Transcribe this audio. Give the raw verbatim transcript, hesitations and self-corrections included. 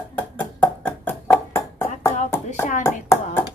Cá cơ tứ sai mẹ của.